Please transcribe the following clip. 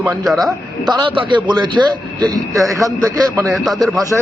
যারা, তারা তাকে বলেছে যে এখান থেকে, মানে তাদের ভাষায়।